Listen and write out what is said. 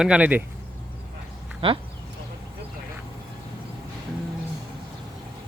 มือนกันเลยดิ ฮะ